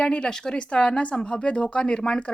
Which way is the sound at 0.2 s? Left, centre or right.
Left.